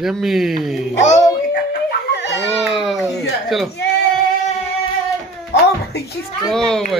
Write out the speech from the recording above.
Yummy. Oh. Oh, chalo. Oh my God. Oh my.